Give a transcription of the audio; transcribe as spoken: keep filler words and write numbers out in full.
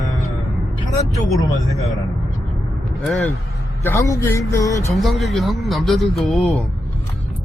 편한 쪽으로만 생각을 하는 거예요. 예, 한국에 있는 정상적인 한국 남자들도.